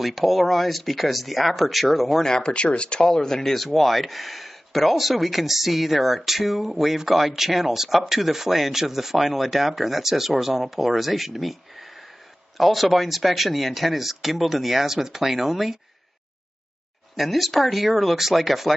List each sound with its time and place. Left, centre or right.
0.0 s speech: centre
2.2 s speech: centre
3.1 s speech: centre
17.1 s speech: centre